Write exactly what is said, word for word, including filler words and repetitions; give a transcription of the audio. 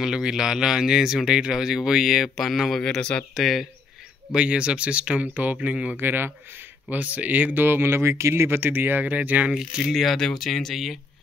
मतलब कि लाला अंजे से टाइट रहा वो ये पाना वगैरह साथ है भाई, ये सब सिस्टम टॉपलिंग वगैरह। बस एक दो मतलब कि किल्ली पत्ती दिया करे, जहाँ की किल्ली आधे वो चेंज चाहिए।